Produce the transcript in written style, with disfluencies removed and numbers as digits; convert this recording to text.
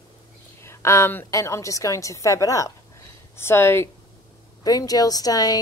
And I'm just going to fab it up. So, Boom Gel Stain.